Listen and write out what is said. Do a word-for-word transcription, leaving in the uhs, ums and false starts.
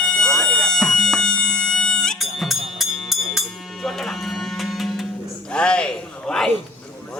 சொல்லுடா. ஏய். வாய்.